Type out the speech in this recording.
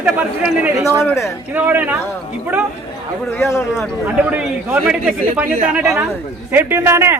పరిస్థితి ఏంది నీది? కింద వాడేనా? ఇప్పుడు అంటే ఇప్పుడు ఈ గవర్నమెంట్ ఇచ్చే కిట్ పని చేస్తా అన్నట్టేనా? సేఫ్టీ ఉందానే?